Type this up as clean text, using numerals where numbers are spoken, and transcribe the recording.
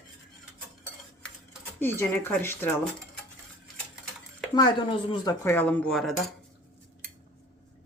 İyicene karıştıralım. Maydanozumuzu da koyalım bu arada.